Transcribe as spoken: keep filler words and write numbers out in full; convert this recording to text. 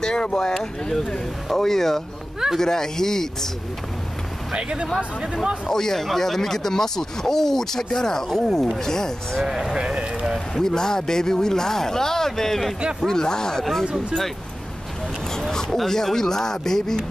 There, boy. Oh yeah. Look at that heat. Hey, get the muscles, get the muscles. Oh yeah, yeah, let me get the muscles. Oh, check that out. Oh, yes. We live, baby. We live. Live, baby. We live, baby. Hey. Oh yeah, we live, baby.